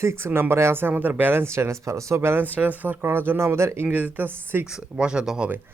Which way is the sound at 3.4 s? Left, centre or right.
Right.